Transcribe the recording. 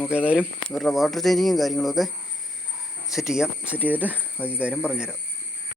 നമുക്ക് ഏതായാലും ഇവരുടെ വാട്ടർ ചേഞ്ചിങ്ങും കാര്യങ്ങളൊക്കെ സെറ്റ് ചെയ്യാം. സെറ്റ് ചെയ്തിട്ട് ബാക്കി കാര്യം പറഞ്ഞുതരാം.